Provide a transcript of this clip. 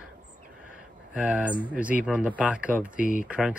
It was even on the back of the crank